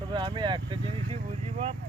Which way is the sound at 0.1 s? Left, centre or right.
Centre.